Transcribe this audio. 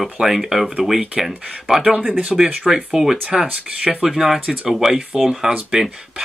Playing over the weekend. But I don't think this will be a straightforward task. Sheffield United's away form has been